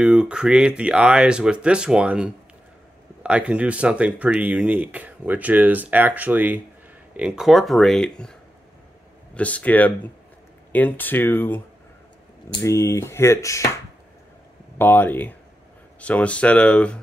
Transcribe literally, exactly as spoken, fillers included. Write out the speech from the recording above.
To create the eyes with this one, I can do something pretty unique, which is actually incorporate the skib into the hitch body. So instead of